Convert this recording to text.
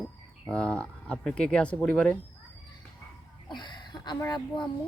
আপনার কে কে আছে পরিবারে? আমার আব্বু আম্মু।